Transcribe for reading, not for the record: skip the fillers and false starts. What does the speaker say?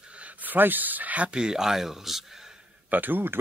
Thrice happy isles, but who